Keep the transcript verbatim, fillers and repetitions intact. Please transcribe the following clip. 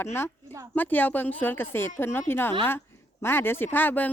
เนาะมาเที่ยวเบิงสวนเกษตรเพิ่นเนาะพี่น้องเนาะมาเดี๋ยวสิพาเบิง